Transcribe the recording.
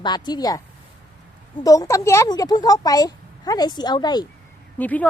บาทที่เดียว ดงตำแยหนูอย่าเพิ่งเข้าไป หาได้สิเอาได้ นี่พี่น้อง